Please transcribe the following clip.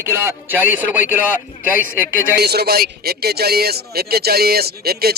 Kilo, 40 रुपये kilo, 40, 41 रुपये, 41, 41, 41.